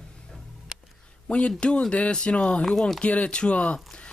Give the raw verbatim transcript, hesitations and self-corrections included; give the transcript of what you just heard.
When you're doing this, you know, you won't get it to uh,